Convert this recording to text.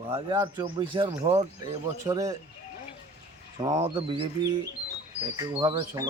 2024-এর vote এবছরে সম্ভবত BJP এককভাবে।